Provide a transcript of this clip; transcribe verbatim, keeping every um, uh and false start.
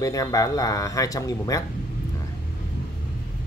Bên em bán là hai trăm nghìn một mét.